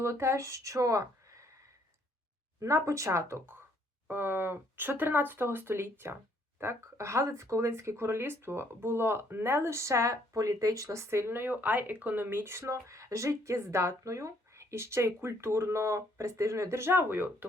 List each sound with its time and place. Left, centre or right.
0.0 s speech: right
2.6 s speech: right